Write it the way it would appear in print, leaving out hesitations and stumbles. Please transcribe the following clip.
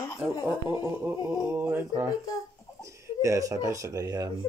Oh, don't cry. Yeah, so basically,